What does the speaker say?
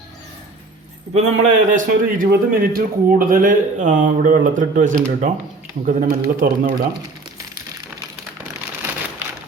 ഇപ്പോൾ നമ്മൾ ഏകദേശം ഒരു 20 മിനിറ്റിൽ കൂടുതൽ ഇവിടെ വെള്ളത്തിലിട്ട് വെച്ചിട്ടുണ്ട് കേട്ടോ. നമുക്കതിനെ മെല്ലെ തുറന്ന് വിടാം.